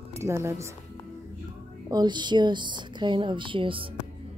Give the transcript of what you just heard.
Lalabs. All shoes, kind of shoes.